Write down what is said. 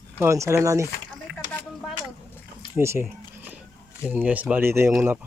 Oh, sala nani. Amay kandadong balot. Yes, eh. Yan guys, bali ito yung.